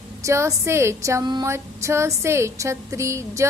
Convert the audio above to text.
च से चम्मच, छ से छतरी, ज।